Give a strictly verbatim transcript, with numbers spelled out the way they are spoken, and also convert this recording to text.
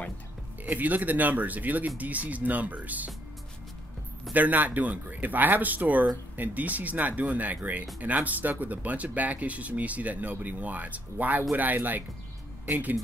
If you look at the numbers, if you look at D C's numbers, they're not doing great. If I have a store and D C's not doing that great, and I'm stuck with a bunch of back issues from E C that nobody wants, why would I like inconvenience?